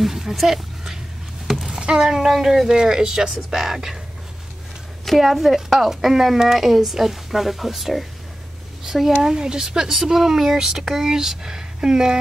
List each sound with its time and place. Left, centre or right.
0.0 s music: centre
1.5 s a sound: centre
1.8 s a sound: centre
2.4 s speech: centre
2.7 s speech: centre
5.0 s speech: centre